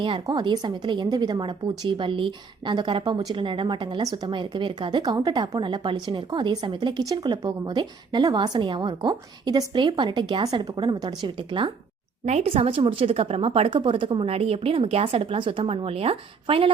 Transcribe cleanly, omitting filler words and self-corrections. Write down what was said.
இருக்கும். அதே சமயத்தில் எந்த விதமான பூச்சி, பல்லி, அந்த கரப்பான்பூச்சிகள் நடமாட்டங்கள்லாம் சுத்தமாக இருக்கவே இருக்காது. கவுண்டர் டாப்பும் நல்லா பளிச்சுன்னு இருக்கும். அதே சமயத்தில் கிச்சனுக்குள்ளே போகும்போதே நல்ல வாசனையாகவும் இருக்கும். இதை ஸ்ப்ரே பண்ணிட்டு கேஸ் அடுப்பு கூட நம்ம தொடச்சி விட்டுக்கலாம். நைட்டு சமைச்சு முடிச்சதுக்கப்புறமா படுக்க போகிறதுக்கு முன்னாடி எப்படி நம்ம கேஸ் அடுப்புலாம் சுத்தம் பண்ணுவோம் இல்லையா, ஃபைனலாக.